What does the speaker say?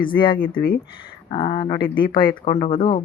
ಬ್ಯುಸಿಯಾಗಿದ್ವಿ. ನೋಡಿ, ದೀಪ ಎತ್ಕೊಂಡು ಹೋಗೋದು.